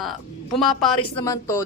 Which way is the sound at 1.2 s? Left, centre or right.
Centre.